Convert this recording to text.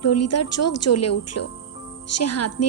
ললিতার চোখ জ্বলে উঠল। সে হাত নিয়ে।